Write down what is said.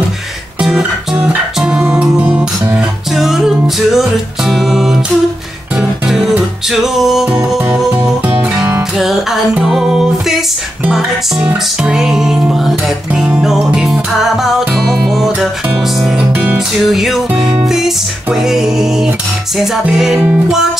Do, do, do. Do, do, do, do, do, do, do. Girl, I know this might seem strange, but let me know if I'm out of order for stepping to you this way. Since I've been watching.